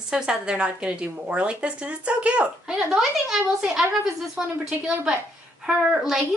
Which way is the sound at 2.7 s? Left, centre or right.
Centre.